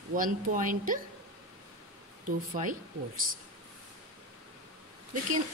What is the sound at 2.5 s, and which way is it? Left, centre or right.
Speech, right.